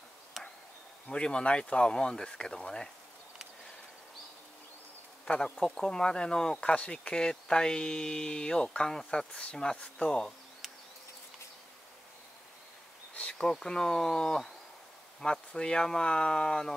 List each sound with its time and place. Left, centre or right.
1.0 s speech: centre
5.2 s speech: centre
13.3 s speech: centre